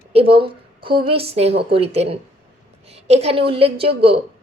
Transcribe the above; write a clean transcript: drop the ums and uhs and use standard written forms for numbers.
এবং খুবই স্নেহ করিতেন। এখানে উল্লেখযোগ্য।